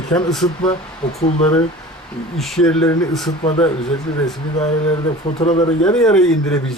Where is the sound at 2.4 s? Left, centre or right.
Centre.